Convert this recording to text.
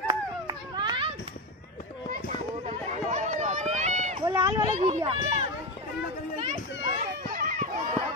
वो लाल वाला जीत गया।